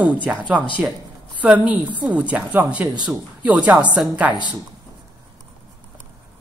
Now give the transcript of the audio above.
副甲状腺分泌副甲状腺素，又叫升钙素。